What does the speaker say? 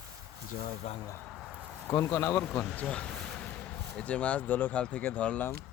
জয় বাংলা। কোন কোন আবার কোন? এই যে মাছ দোলখাল থেকে ধরলাম।